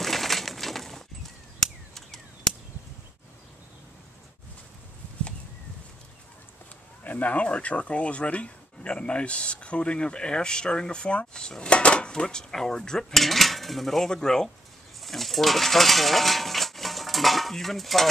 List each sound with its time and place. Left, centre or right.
0.0 s pigeon: centre
7.1 s speech: left
12.1 s cutlery: centre
15.0 s a sound: centre